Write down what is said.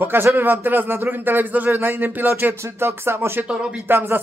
Pokażemy wam teraz na drugim telewizorze, na innym pilocie, czy tak samo się to robi tam za.